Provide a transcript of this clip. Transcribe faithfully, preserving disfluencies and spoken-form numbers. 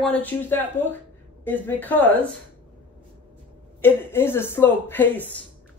Want to choose that book is because it is a slow pace.